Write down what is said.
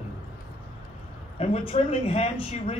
And with trembling hands she reached.